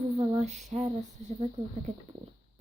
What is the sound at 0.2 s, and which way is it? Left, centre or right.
Female singing, right.